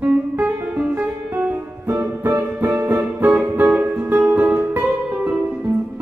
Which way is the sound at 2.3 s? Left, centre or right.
Right.